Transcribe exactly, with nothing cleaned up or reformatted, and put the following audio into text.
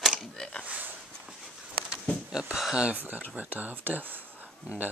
There. Yep, I've got a red dot of death. And